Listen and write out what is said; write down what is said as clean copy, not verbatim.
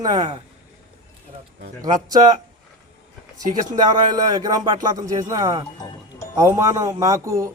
రచ్చ శ్రీకృష్ణదేవరాయల విగ్రహం పట్ల అతను చేసిన అవమానం మాకు.